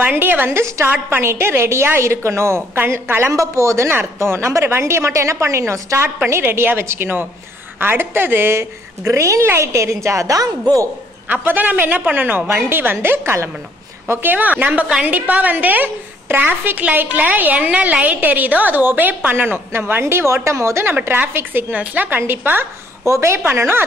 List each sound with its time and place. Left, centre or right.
0.1 s speech: right
0.5 s a woman's voice: right
3.9 s a woman's voice: right
6.2 s a woman's voice: right
11.4 s a woman's voice: right
20.0 s a woman's voice: right
21.0 s speech: right
21.7 s a woman's voice: right
23.0 s a woman's voice: right